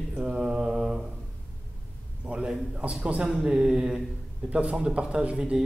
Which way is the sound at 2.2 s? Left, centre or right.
Right.